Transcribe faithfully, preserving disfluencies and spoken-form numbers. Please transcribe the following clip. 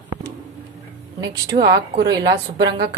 Next ఆకుకూర ఇలా శుభ్రంగా.